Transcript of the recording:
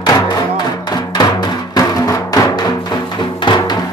(no speech)